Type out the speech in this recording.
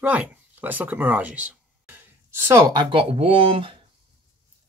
Right, let's look at mirages. So I've got warm